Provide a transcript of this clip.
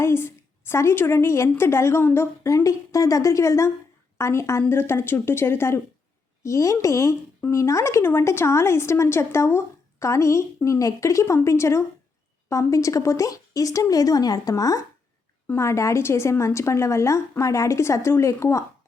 Ice సరే చూడండి ఎంత డల్గా ఉందో, రండి తన దగ్గరికి వెళ్దాం అని అందరూ తన చుట్టూ చేరుతారు. ఏంటి మీ నాన్నకి నువ్వంటే చాలా ఇష్టమని చెప్తావు, కానీ నిన్నెక్కడికి పంపించరు. పంపించకపోతే ఇష్టం లేదు అని అర్థమా? మా డాడీ చేసే మంచి పనుల వల్ల మా డాడీకి శత్రువులు ఎక్కువ.